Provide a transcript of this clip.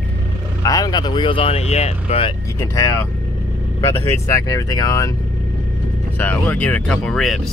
I haven't got the wheels on it yet, but you can tell. Got the hood stack and everything on. So we'll give it a couple rips.